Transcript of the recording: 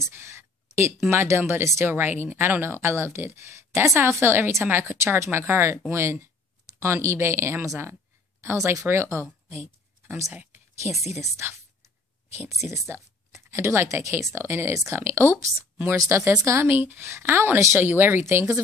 My dumb butt is still writing. I don't know. I loved it. That's how I felt every time I could charge my card when on eBay and Amazon. I was like, for real? Oh, wait. I'm sorry. Can't see this stuff. Can't see this stuff. I do like that case, though, and it is coming. Oops. More stuff that's coming. I don't want to show you everything because